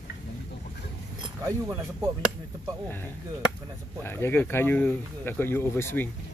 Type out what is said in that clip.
Kayu kau nak support punya tempat, oh, okey juga. Kau nak support. Ha, jaga kayu, takut you overswing.